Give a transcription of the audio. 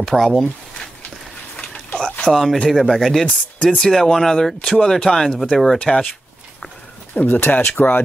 A problem. Let me take that back. I did see that two other times, but they were attached. It was attached garage.